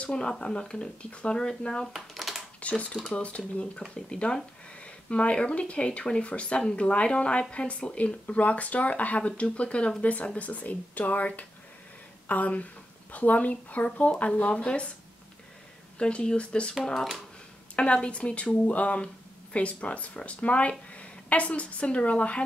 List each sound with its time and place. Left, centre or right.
0.0 s speech: centre
1.9 s a sound: centre
2.6 s speech: left
16.0 s speech: centre
16.8 s speech: centre
17.7 s speech: left